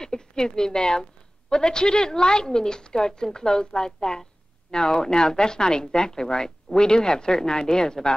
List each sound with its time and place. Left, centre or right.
0.0 s a woman's voice: centre